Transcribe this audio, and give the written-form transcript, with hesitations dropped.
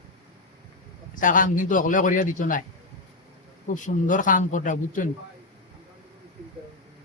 এটা কাম কিন্তু অকলে করিয়া দিত নাই, খুব সুন্দর কাম করতা, বুঝছেন?